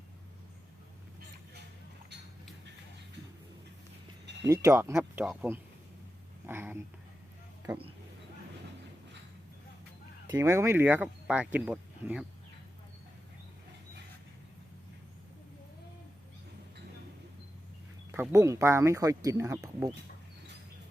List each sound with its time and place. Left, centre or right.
4.3 s a sound: right
4.6 s speech: centre
7.7 s speech: right
10.3 s speech: centre
18.1 s speech: centre